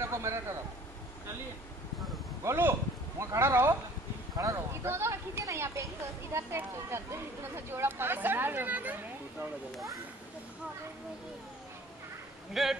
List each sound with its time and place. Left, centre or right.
0.0 s a man's voice: right
2.4 s speech: right
12.6 s speech: centre